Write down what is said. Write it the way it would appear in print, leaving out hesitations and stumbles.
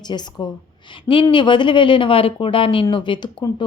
చేసుకో. నిన్ను వదిలి వెళ్ళిన వారు కూడా నిన్ను వెతుక్కుంటూ.